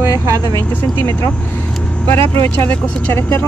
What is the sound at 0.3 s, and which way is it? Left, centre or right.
Speech, left.